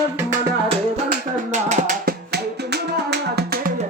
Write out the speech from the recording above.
మన రేవంతన్న, రైతులు రారాజు.